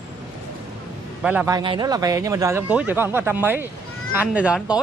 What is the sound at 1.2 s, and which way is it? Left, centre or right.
Speech, centre.